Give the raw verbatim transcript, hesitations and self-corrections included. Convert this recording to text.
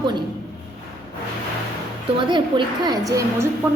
তোমাদের পরীক্ষায় যে মজুত পণ্য।